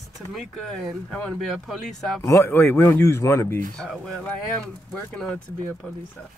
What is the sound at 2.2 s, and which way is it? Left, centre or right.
Speech, left.